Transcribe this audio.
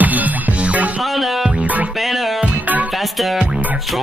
Harder, better, faster, stronger.